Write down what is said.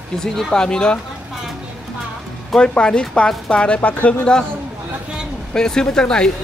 กินซีกินปลามีเนาะ ก้อยปลานี่ปลาอะไรปลาเคิงนี่เนาะ ไปซื้อมาจากไหน?